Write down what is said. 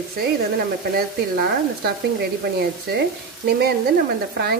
இதை வந்து நம்ம இப்போ நிறுத்திடலாம். இந்த ஸ்டஃபிங் ரெடி பண்ணியாச்சு. இனிமேல் வந்து நம்ம இந்த ஃப்ராங்க்.